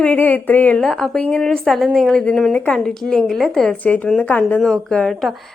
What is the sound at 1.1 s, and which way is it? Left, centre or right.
Speech, left.